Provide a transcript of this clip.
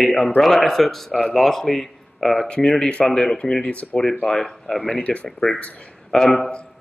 Umbrella effort, largely community funded or community supported by many different groups.